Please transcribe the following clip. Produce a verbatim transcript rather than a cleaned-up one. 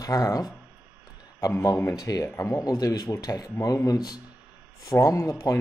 Have a moment here, and what we'll do is we'll take moments from the point.